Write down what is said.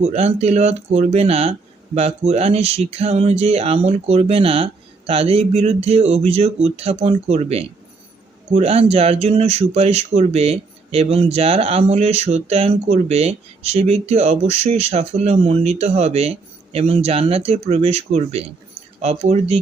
কুরআন তেলাওয়াত করবে না বা কুরআনের শিক্ষা অনুযায়ী আমল করবে না, তাদের বিরুদ্ধে অভিযোগ উত্থাপন করবে। কুরআন যার জন্য সুপারিশ করবে এবং যার আমলের সত্যায়ন করবে, সে ব্যক্তি অবশ্যই সাফল্যমণ্ডিত হবে এবং জান্নাতে প্রবেশ করবে। অপরদিকে।